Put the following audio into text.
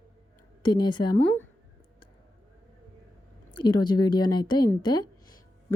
తినేసాము. ఈరోజు వీడియోనైతే ఇంతే.